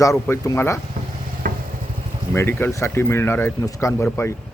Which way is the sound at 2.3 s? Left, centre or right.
Left.